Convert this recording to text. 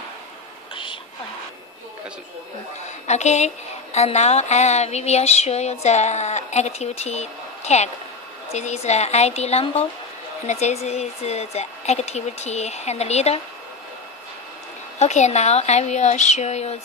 开始。 Okay, and now we will show you the activity tag. This is the ID number, and this is the activity hand leader. Okay, now I will show you.